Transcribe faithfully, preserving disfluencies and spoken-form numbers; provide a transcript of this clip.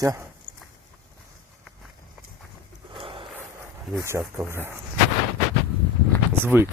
Дівчатка вже звикли.